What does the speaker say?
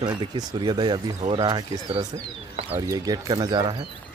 देखिए सूर्योदय अभी हो रहा है किस तरह से, और ये गेट का नज़ारा है।